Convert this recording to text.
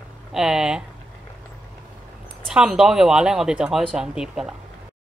差唔多嘅話呢，我哋就可以上碟㗎啦。